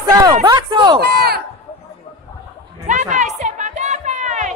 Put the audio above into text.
Bakso, bakso. Dawaj, Seba, dawaj!